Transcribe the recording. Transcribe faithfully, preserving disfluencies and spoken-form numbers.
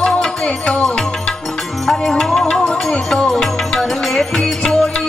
તે તો, અરે હો તે તો સર્વેથી છોડી.